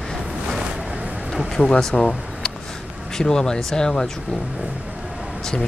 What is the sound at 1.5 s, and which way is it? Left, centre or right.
Speech, centre.